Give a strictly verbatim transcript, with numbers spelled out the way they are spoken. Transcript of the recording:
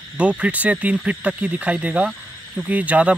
दो फीट से तीन फीट तक की दिखाई देगा, क्योंकि ज़्यादा।